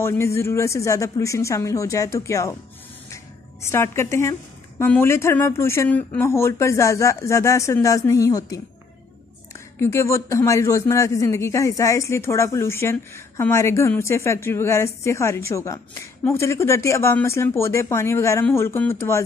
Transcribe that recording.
में ज़रूरत से ज़्यादा पोल्यूशन शामिल हो जाए तो क्या हो। स्टार्ट करते हैं। मामूली थर्मल पोल्यूशन माहौल पर ज़्यादा असरअंदाज नहीं होती, क्योंकि वो हमारी रोज़मर्रा की ज़िंदगी का हिस्सा है, इसलिए थोड़ा पोल्यूशन हमारे घरों से, फैक्ट्री वगैरह से खारिज होगा। मुख्तलिफ कुदरती अवामिल मसलन पौधे, पानी वगैरह माहौल को मुतवाज़िन।